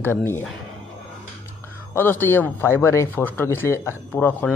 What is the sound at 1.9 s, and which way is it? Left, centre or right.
Speech, left.